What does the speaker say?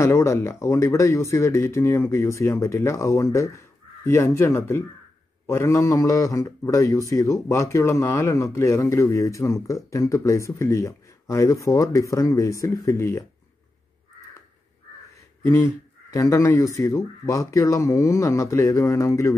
Allowed അല്ല. അതുകൊണ്ട് ഇവിടെ യൂസ് ചെയ്ത ഡിജിറ്റിനെ നമുക്ക് യൂസ് ചെയ്യാൻ പറ്റില്ല. അതുകൊണ്ട് ഈ അഞ്ചെണ്ണത്തിൽ ഒരെണ്ണം നമ്മൾ ഇവിടെ യൂസ് ചെയ്തു, ബാക്കിയുള്ള നാലെണ്ണത്തിൽ ഏതെങ്കിലും ഉപയോഗിച്ച് നമുക്ക് 10th place fill ചെയ്യാം. അതായത് 4 ഡിഫറെൻറ്റ് വേസിൽ ഫില്ല് ചെയ്യാം. ഇനി രണ്ടെണ്ണം യൂസ് ചെയ്തു, ബാക്കിയുള്ള മൂന്നെണ്ണത്തിൽ ഏത് വേണമെങ്കിലും.